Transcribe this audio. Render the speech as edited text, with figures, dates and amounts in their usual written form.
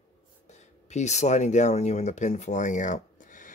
Piece sliding down on you and the pin flying out.